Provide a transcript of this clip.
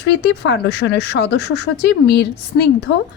স্মৃতি ফাউন্ডেশনের সদস্য সচিব মীর স্নিগ্ধ।